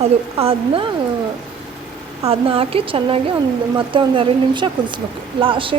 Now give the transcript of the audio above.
ಅದು ಅದನ್ನ ಹಾಕಿ ಚೆನ್ನಾಗಿ ಮತ್ತೆ ಒಂದು 2 ನಿಮಿಷ ಕುದಿಸ್ಬೇಕು. ಲಾಸ್ಟಿಗೆ.